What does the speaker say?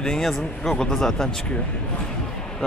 Yazın, Google'da zaten çıkıyor.